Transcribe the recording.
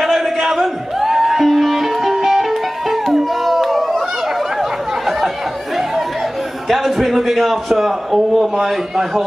Hello to Gavin. Gavin's been looking after all of my whole.